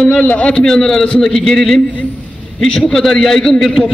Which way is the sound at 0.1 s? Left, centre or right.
Left.